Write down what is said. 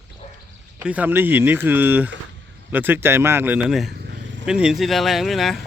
ที่ทำด้วยหินนี่คือ ระทึกใจมากเลยนะเนี่ย เป็นหินสีแดงด้วยนะ